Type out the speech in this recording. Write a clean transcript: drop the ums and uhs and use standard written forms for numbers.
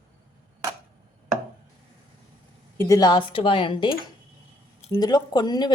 ఇది లాస్ట్ వాయ్ అండి. ఇందులో కొన్ని.